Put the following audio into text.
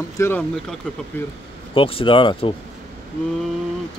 Tjeram nekakve papire. Koliko si dana tu?